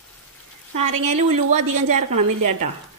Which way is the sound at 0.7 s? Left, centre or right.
Right.